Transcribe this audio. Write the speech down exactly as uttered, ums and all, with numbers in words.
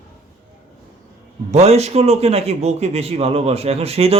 বয়স্ক লোকে নাকি বউকে বেশি ভালোবাসে। এখন সেই।